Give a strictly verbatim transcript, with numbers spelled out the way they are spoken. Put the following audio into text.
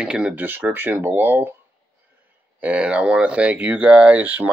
Link in the description below. And I want to thank you guys.